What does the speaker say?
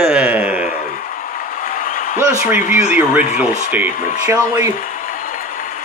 Let's review the original statement, shall we?